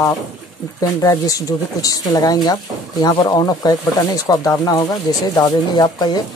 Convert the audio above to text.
Pen drive जिस जो भी कुछ इसमें लगाएंगे आप, तो यहाँ पर ऑन ऑफ का एक बटन है, इसको आप दाबना होगा। जैसे दाबेंगे आपका ये।